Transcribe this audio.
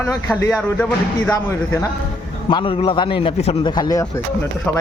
খালি, আর ওইটার মধ্যে কি দাম হয়ে গেছে না, মানুষগুলো জানি না, পিছনে খালি আছে। সবাই।